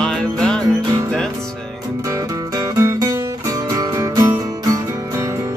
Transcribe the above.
I vanish dancing.